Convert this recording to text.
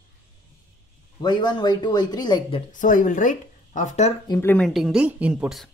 Y1, Y2, Y3 like that. So I will write after implementing the inputs.